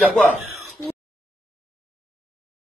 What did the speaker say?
Y a quoi?